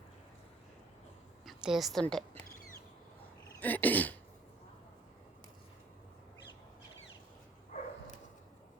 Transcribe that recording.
తీస్తుంటే.